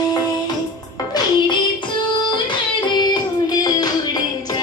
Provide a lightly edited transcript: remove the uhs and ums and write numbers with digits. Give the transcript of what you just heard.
मेरी चूनर उड़ उड़।